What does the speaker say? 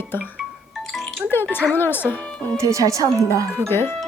있다. 안돼, 안돼, 잘못 눌렀어. 되게 잘 찾는다. 그러게.